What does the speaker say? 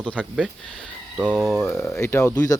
মতো থাকবে। তো এটাও দুই দাঁত।